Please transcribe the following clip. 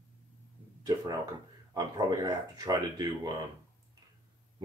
Different outcome. I'm probably going to have to try to do.